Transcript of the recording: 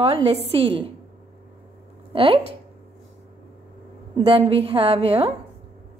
Called Lesile, right? Then we have here.